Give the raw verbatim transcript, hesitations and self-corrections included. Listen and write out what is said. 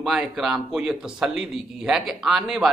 कराम को ये तसल्ली दी गई है कि आने वाले।